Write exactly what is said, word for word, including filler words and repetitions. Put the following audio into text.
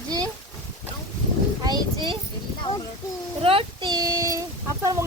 G IG ரொட்டி. அப்புறம்.